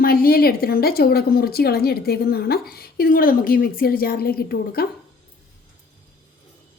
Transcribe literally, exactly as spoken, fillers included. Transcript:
മല്ലിയില എടുത്തിട്ടുണ്ട്. ചുവടൊക്കെ മുറിച്ച് കളഞ്ഞ് എടുത്തേക്കുന്നതാണ്. ഇതും കൂടെ നമുക്ക് ഈ മിക്സിയുടെ ജാറിലേക്ക് ഇട്ട് കൊടുക്കാം.